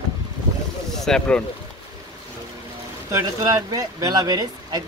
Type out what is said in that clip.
Saffron. তো এটা চলে আসবে বেলা বেরিজ।